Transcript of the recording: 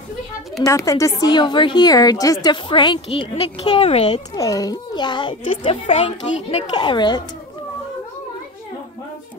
Nothing to see over here. Just a Frank eating a carrot. Hey, yeah, just a Frank eating a carrot.